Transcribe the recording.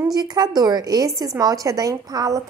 Indicador. Esse esmalte é da Impala.